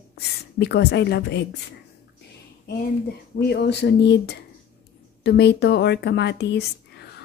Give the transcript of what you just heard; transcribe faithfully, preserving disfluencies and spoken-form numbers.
Because I love eggs. And we also need tomato or kamatis.